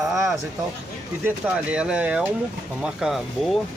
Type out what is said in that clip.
Asa e tal. E detalhe, ela é Elmo, uma marca boa.